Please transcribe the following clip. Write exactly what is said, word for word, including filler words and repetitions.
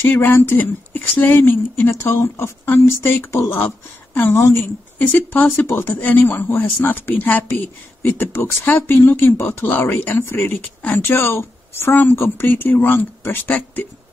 She ran to him, exclaiming in a tone of unmistakable love and longing. Is it possible that anyone who has not been happy with the books have been looking both Laurie and Friedrich and Jo from completely wrong perspective?